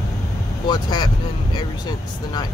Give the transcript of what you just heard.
What's happening ever since the night.